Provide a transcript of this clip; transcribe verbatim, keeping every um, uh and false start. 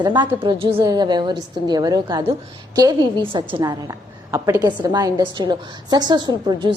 సినిమాకి ప్రొడ్యూసర్గా వ్యవహరిస్తుంది ఎవరో కాదు, కేవీవి సత్యనారాయణ. అప్పటికే సినిమా ఇండస్ట్రీలో సక్సెస్ఫుల్ ప్రొడ్యూసర్.